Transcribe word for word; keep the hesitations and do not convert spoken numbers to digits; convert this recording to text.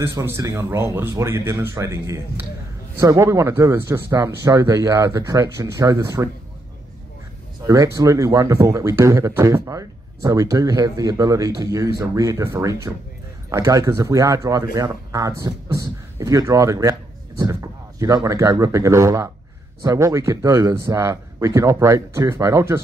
This one's sitting on rollers. What are you demonstrating here? So what we want to do is just um, show the, uh, the traction, show the three. So absolutely wonderful that we do have a turf mode. So we do have the ability to use a rear differential. Okay, because if we are driving around on hard surface, if you're driving around sensitive grass, you don't want to go ripping it all up. So what we can do is uh, we can operate in turf mode. I'll just